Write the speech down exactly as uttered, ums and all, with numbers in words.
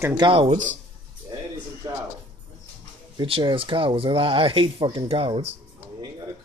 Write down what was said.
Fucking cowards. Yeah, they some cowards. Bitch ass cowards. And I, I hate fucking cowards. You ain't gotta.